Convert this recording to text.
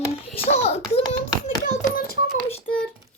İnşallah kızım odasındaki altınları çalmamıştır.